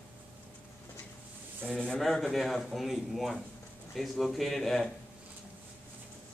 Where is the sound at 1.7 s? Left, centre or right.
Centre.